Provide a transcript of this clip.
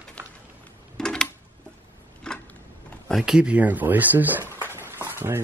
I keep hearing voices.